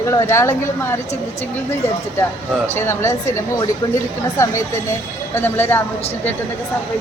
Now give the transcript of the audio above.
ഒരാളെങ്കിലും മാറി ചിന്തിച്ചെങ്കിൽ എന്ന് വിചാരിച്ചിട്ടാ. പക്ഷെ നമ്മള് സിനിമ ഓടിക്കൊണ്ടിരിക്കുന്ന സമയത്ത് തന്നെ ഇപ്പൊ നമ്മളെ രാമകൃഷ്ണൻ ചേട്ടനൊക്കെ.